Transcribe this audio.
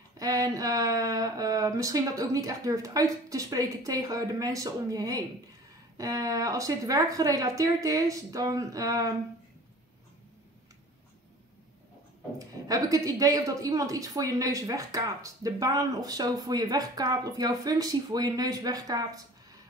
En misschien dat ook niet echt durft uit te spreken tegen de mensen om je heen. Als dit werkgerelateerd is, dan heb ik het idee of dat iemand iets voor je neus wegkaapt. De baan of zo voor je wegkaapt, of jouw functie voor je neus wegkaapt.